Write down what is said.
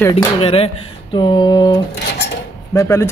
Shading वगैरह है। तो मैं पहले।